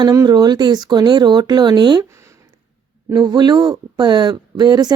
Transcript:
మనం రోలు తీసుకొని రోట్లోని నువ్వులు వేరుశనగ.